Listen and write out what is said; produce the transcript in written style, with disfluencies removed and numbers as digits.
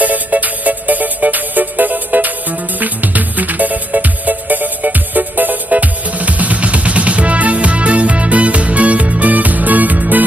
(no speech)